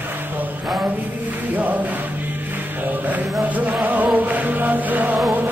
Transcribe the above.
Portami via, oh bella ciao, bella ciao.